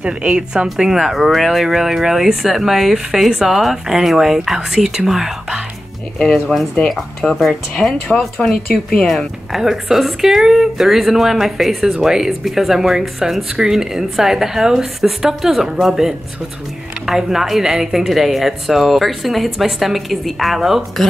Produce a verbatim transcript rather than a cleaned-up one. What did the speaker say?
I've ate something that really, really, really set my face off. Anyway, I will see you tomorrow. Bye. It is Wednesday, October tenth, twelve twenty-two p m I look so scary. The reason why my face is white is because I'm wearing sunscreen inside the house. This stuff doesn't rub in, so it's weird. I've not eaten anything today yet, so first thing that hits my stomach is the aloe. Got